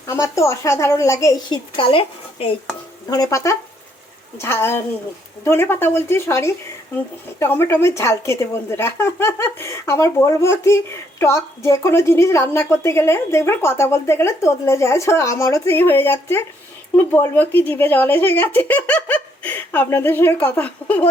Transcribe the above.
আমার তো অসাধারণ লাগে এই শীতকালে এই ধনে পাতা, ধনে পাতা বলছি সরি, টমেটোমের ঝাল খেতে বন্ধুরা। আবার বলবো কি, টক যে কোনো জিনিস রান্না করতে গেলে দেখবেন কথা বলতে গেলে তোতলে যায়, তো আমারও সেই হয়ে যাচ্ছে। বলবো কি, জিভে জল এসে গেছে আপনাদের সঙ্গে কথা।